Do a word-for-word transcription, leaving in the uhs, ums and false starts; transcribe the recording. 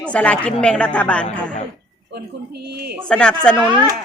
สลากกินแบ่งรัฐบาลค่ะ คนคุณพี่ สนับสนุน